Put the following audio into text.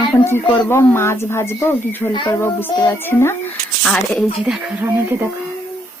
এখন কি করব, মাছ ভাজবো কি ঝোল করবো বুঝতে পারছি না। আর এই যে দেখো রনিকে দেখো।